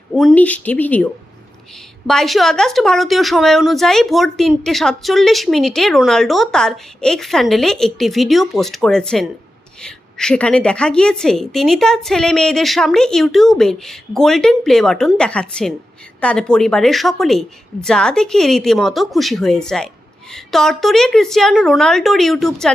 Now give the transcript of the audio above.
19টি video. 22শে August ভারতীয় সময় অনুযায়ী ভোর 3টে 47 মিনিটে রোনাল্ডো তার এক্স হ্যান্ডেলে একটি ভিডিও পোস্ট করেছেন। সেখানে দেখা গিয়েছে, তিনি তার ছেলে মেয়েদের সামনে ইউটিউবের golden play button দেখাচ্ছেন। তার পরিবারের সকলেই যা দেখে রীতিমতো খুশি হয়ে যায়। তরতরিয়ে ক্রিস্টিয়ানো রোনাল্ডোর ইউটিউব।